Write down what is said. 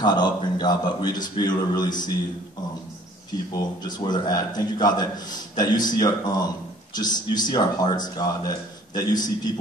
Caught up in, God, but we just be able to really see people just where they're at. Thank you, God, that you see our hearts, God, that you see people.